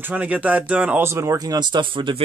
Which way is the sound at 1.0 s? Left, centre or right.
Right.